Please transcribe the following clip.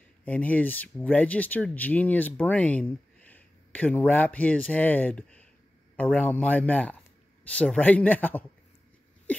And his registered genius brain can wrap his head around my math. So right now,